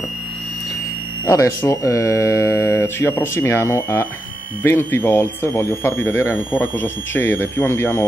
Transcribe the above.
Adesso ci approssimiamo a 20 volts, voglio farvi vedere ancora cosa succede. Più andiamo